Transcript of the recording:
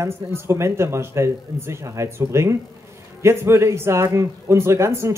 Ganzen Instrumente mal schnell in Sicherheit zu bringen. Jetzt würde ich sagen, unsere ganzen